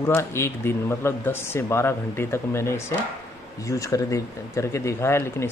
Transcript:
पूरा एक दिन मतलब 10 से 12 घंटे तक मैंने इसे यूज करके देखा है, लेकिन।